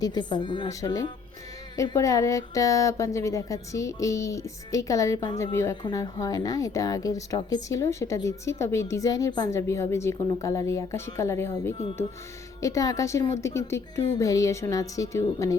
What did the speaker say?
দিতে পারবো না আসলে। এরপরে আরও একটা পাঞ্জাবি দেখাচ্ছি। এই এই কালারের পাঞ্জাবিও এখন আর হয় না, এটা আগের স্টকে ছিল সেটা দিচ্ছি। তবে এই ডিজাইনের পাঞ্জাবি হবে যে কোনো কালারে, আকাশি কালারে হবে, কিন্তু এটা আকাশের মধ্যে কিন্তু একটু ভেরিয়েশন আছে, একটু মানে।